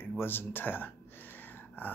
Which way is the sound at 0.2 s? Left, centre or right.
Left.